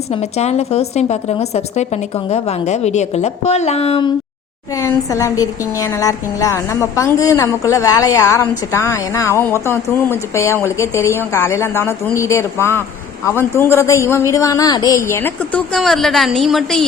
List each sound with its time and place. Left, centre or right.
0.1 s a woman's voice: left
4.7 s a woman's voice: centre